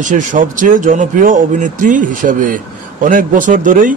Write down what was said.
দেশের সবচেয়ে জনপ্রিয় অভিনেত্রী হিসাবে। অনেক বছর ধরেই।